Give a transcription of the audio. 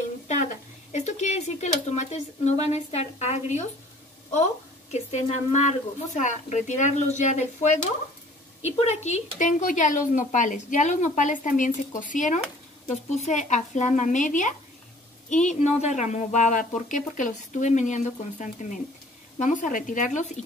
Esto quiere decir que los tomates no van a estar agrios o que estén amargos. Vamos a retirarlos ya del fuego. Y por aquí tengo ya los nopales. Ya los nopales también se cocieron. Los puse a flama media y no derramó baba. ¿Por qué? Porque los estuve meneando constantemente. Vamos a retirarlos y